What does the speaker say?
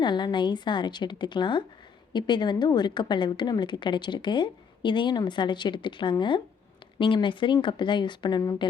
நல்லா நைஸாக அரைச்சி எடுத்துக்கலாம். இப்போ இது வந்து ஒரு கப் அளவுக்கு நம்மளுக்கு கிடச்சிருக்கு. இதையும் நம்ம சளைச்சி எடுத்துக்கலாங்க. நீங்கள் மெஷரிங் கப்பு தான் யூஸ் பண்ணணுன்ட்டு.